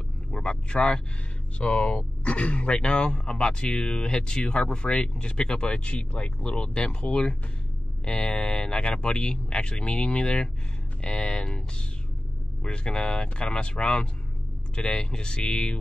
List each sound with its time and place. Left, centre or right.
0.3 s vehicle: left
1.6 s speech: left
12.6 s speech: left